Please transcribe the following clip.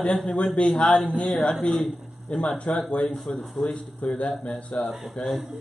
Definitely wouldn't be hiding here. I'd be in my truck waiting for the police to clear that mess up, okay?